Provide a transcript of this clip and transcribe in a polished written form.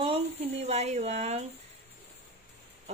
Hiniwa-hiwang.